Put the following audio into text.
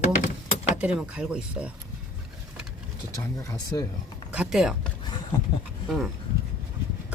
배터리만 갈고 있어요. 저 장가 갔어요. 갔대요. 응.